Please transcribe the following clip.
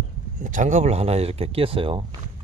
장갑을 하나 이렇게 꼈어요.